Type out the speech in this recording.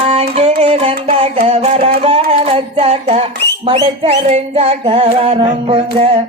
அங்கே நந்தாக்க வரவழைச்சாக்க மடைச்சறிஞ்சாக்க வரம்புங்க.